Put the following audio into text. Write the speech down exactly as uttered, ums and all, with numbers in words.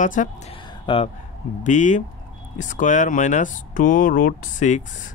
আছে B square minus two root six.